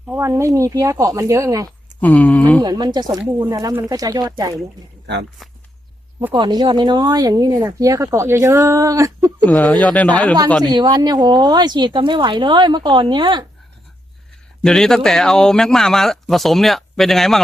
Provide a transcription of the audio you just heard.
เพราะวันไม่มีเพลี้ยเกาะมันเยอะไง อืม มันเหมือนมันจะสมบูรณ์นะแล้วมันก็จะยอดใหญ่เนี่ย ครับ เมื่อก่อนนี่ยอดน้อยๆอย่างนี้เนี่ยนะเพลี้ยก็เกาะเยอะ เหรอยอดน้อยๆหรือเมื่อก่อน 3 วัน 4 วันเนี่ยโหยฉีดกันไม่ไหวเลยเมื่อก่อนเนี้ย เดี๋ยวนี้ตั้งแต่เอาแมกมามาผสมเนี่ยเป็นยังไงบ้าง